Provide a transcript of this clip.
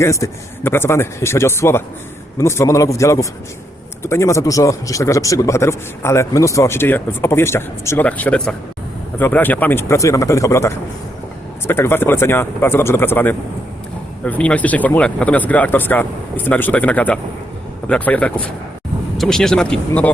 Gęsty, dopracowany, jeśli chodzi o słowa. Mnóstwo monologów, dialogów. Tutaj nie ma za dużo, że się tak wyrażę, przygód bohaterów, ale mnóstwo się dzieje w opowieściach, w przygodach, w świadectwach. Wyobraźnia, pamięć pracuje nam na pełnych obrotach. Spektakl warty polecenia, bardzo dobrze dopracowany. W minimalistycznej formule, natomiast gra aktorska i scenariusz tutaj wynagradza brak fajerwerków. Czemu Śnieżne Matki? No bo